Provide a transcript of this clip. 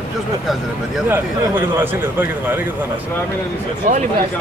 Ποιος με βγάζει, ρε παιδιά, Έχουμε και τον Βασίλη εδώ και τη Μαρία και τον Θανάση. Όλοι βγάζουν.